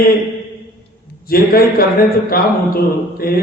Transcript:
जे काही करण्याचं काम होतं ते.